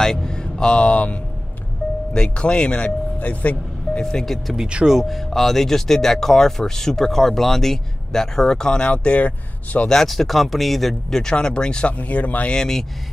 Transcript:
They claim, and I think it to be true, they just did that car for Supercar Blondie, that Huracan out there. So that's the company. They're trying to bring something here to Miami.